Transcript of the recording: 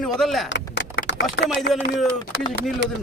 వదలలే. First time 5,000 నీళ్ళు cusec నీళ్ళు వదిలిన.